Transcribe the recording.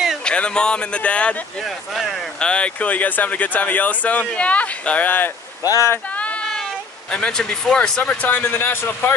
And the mom and the dad? Yes, I am. All right, cool. You guys having a good time at Yellowstone? Yeah. All right. Bye. Bye. I mentioned before, summertime in the national park.